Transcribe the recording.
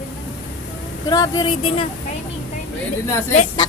Grabe, ready na. Timing, timing. Ready na, sis.